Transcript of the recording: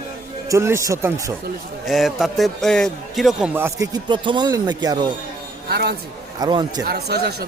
40%। তাতে কিরকম আজকে কি প্রথম আনলেন নাকি আরো? আরো আনছি। আরো আনছেন? আরো 600-700।